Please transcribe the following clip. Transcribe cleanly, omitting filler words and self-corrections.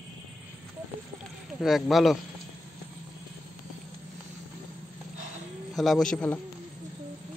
এক ভালো ফেলা, বসে ফেলা।